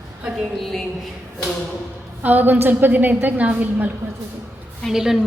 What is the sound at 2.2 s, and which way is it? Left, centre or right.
A woman's voice, right.